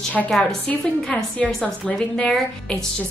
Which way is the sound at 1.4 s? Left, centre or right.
Centre.